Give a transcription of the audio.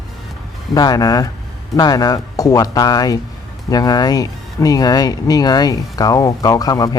ได้นะ ได้นะ ขวดตาย ยังไง นี่ไง นี่ไง เกา เกาข้ามกำแพง